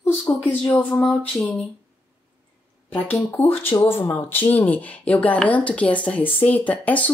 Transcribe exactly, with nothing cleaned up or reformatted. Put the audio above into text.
Os cookies de Ovomaltine. Para quem curte Ovomaltine, eu garanto que esta receita é